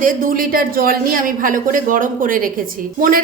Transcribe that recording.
2 litre জল নিয়ে আমি ভালো করে গরম করে রেখেছি। মনে